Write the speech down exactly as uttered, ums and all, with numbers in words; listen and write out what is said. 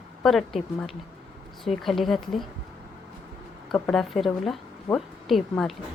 परत टीप मारली, सुई खाली घातली, कपडा फिरवला व टीप मारली.